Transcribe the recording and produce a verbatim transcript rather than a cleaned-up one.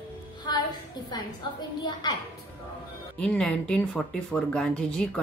Harsh Defense of India Act. In nineteen forty-four, Gandhiji.